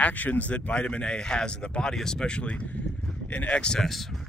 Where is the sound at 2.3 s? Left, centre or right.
Left.